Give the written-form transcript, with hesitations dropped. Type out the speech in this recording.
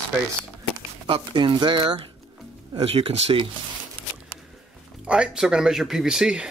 Space up in there, as you can see. All right, so we're going to measure PVC.